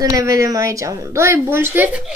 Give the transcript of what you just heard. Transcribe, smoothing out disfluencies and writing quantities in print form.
Să ne vedem aici amândoi. Bun, Ștef.